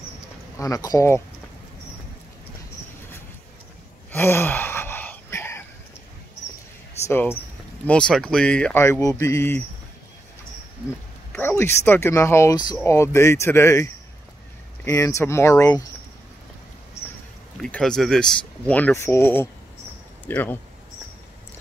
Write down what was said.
On a call. Oh, man. So most likely I will be probably stuck in the house all day today and tomorrow because of this wonderful, you know,